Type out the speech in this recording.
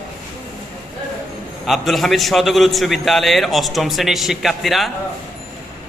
আব্দুল হামিদ সওদাগর উচ্চ বিদ্যালয়ের অষ্টম শ্রেণীর শিক্ষার্থীরা।